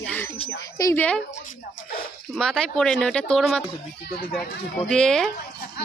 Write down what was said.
এই দেখ, মাথায় পড়ে নে, ওটা তোর মাথা দে।